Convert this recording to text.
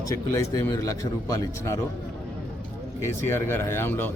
చెక్కులైతే మీరు 1,00,000 రూపాయలు ఇచ్చినారో కేసీఆర్ గారి హయాంలో.